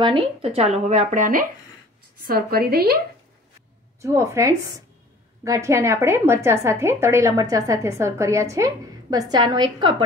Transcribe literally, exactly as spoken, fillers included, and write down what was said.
તો ચાલો હવે આપણે આને સર્વ કરી દઈએ. જુઓ ફ્રેન્ડ્સ, ગાંઠિયાને આપણે મરચાં સાથે, તળેલા મરચાં સાથે સર્વ કર્યા છે. બસ ચાનો એક કપ.